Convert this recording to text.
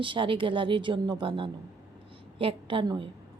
শাড়ি গ্যালারির জন্য বানানো, একটা নয়।